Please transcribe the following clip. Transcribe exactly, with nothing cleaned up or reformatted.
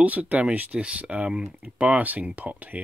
Also damaged this um, biasing pot here.